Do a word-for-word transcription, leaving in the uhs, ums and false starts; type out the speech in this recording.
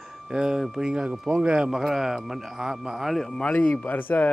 இப்போ நீங்கள் அங்கே போங்க, மகா மண் மாளிகை அரச.